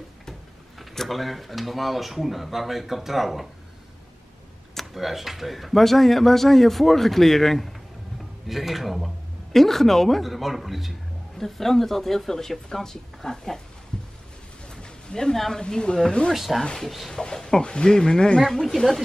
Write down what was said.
Ik heb alleen een normale schoenen waarmee ik kan trouwen. Bij wijze van spreken. Waar zijn je vorige kleren? Die zijn ingenomen. Ingenomen? Door de modepolitie. Er verandert altijd heel veel als je op vakantie gaat. Kijk. We hebben namelijk nieuwe roerstaafjes. Och, jee, nee. Maar moet je dat eens